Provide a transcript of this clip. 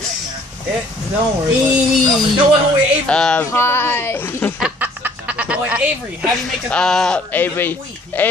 Don't worry. No, wait, Avery. Hi. Wait, Avery, how do you make a Avery.